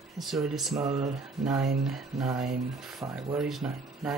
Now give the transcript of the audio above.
0.995. Where is 9?